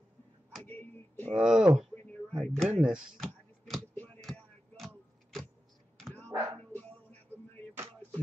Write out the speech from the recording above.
Oh, my goodness.